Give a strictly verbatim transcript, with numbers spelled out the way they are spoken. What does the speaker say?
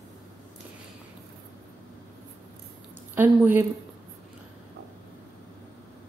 المهم.